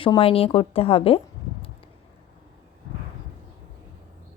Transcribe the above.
সময় নিয়ে করতে হবে।